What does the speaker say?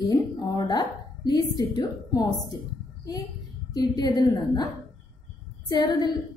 In order least to most. ഈ കിട്ടിയതിൽ നിന്ന് ചെറുതിൽ